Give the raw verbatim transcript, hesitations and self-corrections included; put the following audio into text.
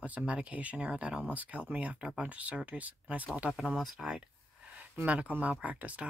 Was a medication error that almost killed me after a bunch of surgeries, and I swelled up and almost died. Medical malpractice.